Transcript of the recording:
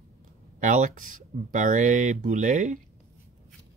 Alex Barré-Boulet.